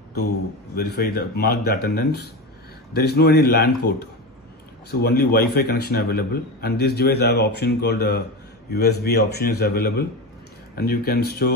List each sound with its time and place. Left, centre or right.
0.7 s a man's voice: left